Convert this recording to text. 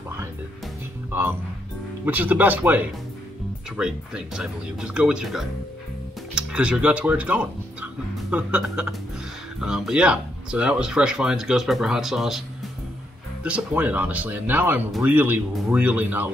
Behind it, which is the best way to rate things, I believe. Just go with your gut, because your gut's where it's going. But yeah, so that was FreshFinds Ghost Pepper Hot Sauce. Disappointed, honestly, and now I'm really, really not